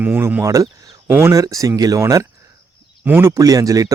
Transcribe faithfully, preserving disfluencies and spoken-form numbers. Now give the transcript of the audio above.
மூணு model, owner single owner, மூணு புள்ளி அஞ்சு லிட்டர்.